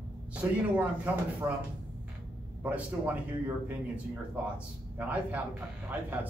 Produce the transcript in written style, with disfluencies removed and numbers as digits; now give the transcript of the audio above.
So you know where I'm coming from, but I still want to hear your opinions and your thoughts. And I've had